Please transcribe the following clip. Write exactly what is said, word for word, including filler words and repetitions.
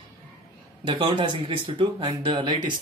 The count has increased to two and the light is